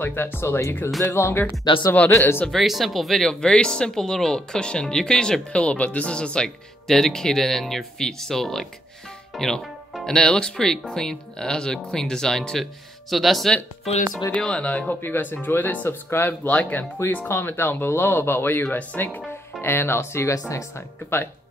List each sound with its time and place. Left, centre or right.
0.0 s speech: left
2.5 s speech: centre
14.3 s speech: centre; by 16.3 s left
16.4 s speech: left
20.3 s speech: left